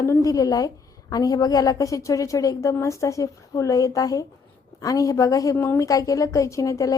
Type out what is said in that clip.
बांधून दिलेला आहे. आणि हे बघा, याला कसे छोटे छोटे एकदम मस्त असे फुलं येत आहे. आणि हे बघा, हे मग मी काय केलं, कैचीने त्याला.